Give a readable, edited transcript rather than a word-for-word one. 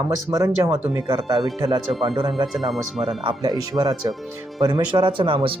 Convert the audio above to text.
नामस्मरण जेव्हा तुम्ही करता, विठ्ठलाचं, पांडुरंगाचं नामस्मरण, आपल्या ईश्वराचं, परमेश्वराचं नामस्मरण.